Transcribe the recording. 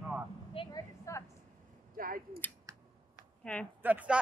Dang, Ryder sucks. Yeah, I do. Okay. That's not.